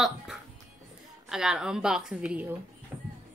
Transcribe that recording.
Up. I got an unboxing video.